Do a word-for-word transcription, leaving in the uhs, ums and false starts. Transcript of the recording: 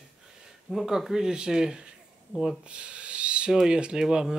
Ну, как видите, вот все, если вам